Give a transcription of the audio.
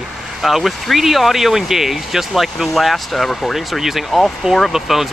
With 3D audio engaged, just like the last recording, so we're using all four of the phone's